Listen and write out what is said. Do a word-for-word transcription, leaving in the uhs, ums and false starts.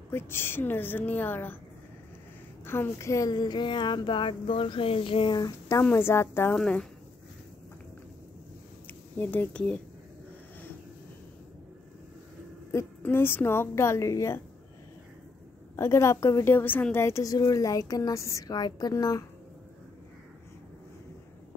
कुछ नज़र नहीं आ रहा। हम खेल रहे हैं, बैट बॉल खेल रहे हैं, इतना मज़ा आता है हमें। ये देखिए इतनी स्नोक डाल रही है। अगर आपको वीडियो पसंद आई तो ज़रूर लाइक करना, सब्सक्राइब करना।